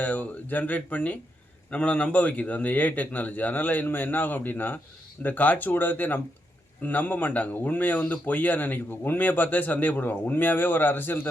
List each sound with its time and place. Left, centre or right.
0.0 s speech: left